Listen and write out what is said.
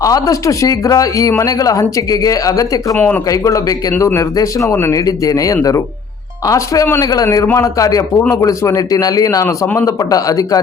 ಆದಷ್ಟು ಶೀಘ್ರ ಈ ಮನೆಗಳ ಹಂಚಿಕೆಗೆ ಅಗತ್ಯ ಕ್ರಮವನ್ನು ಕೈಗೊಳ್ಳಬೇಕೆಂದು ನಿರ್ದೇಶನವನ್ನು ನೀಡಿದ್ದೇನೆ ಎಂದರು. ಆಶ್ರಯ ಮನೆಗಳ ನಿರ್ಮಾಣ ಕಾರ್ಯ ಪೂರ್ಣಗೊಳಿಸುವ ನಿಟ್ಟಿನಲ್ಲಿ ನಾನು ಸಂಬಂಧಪಟ್ಟ ಅಧಿಕಾರಿ.